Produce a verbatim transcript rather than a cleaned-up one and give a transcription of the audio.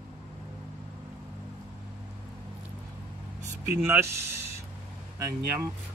Spinach and yam.